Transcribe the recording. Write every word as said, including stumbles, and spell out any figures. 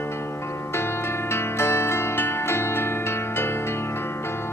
(no speech)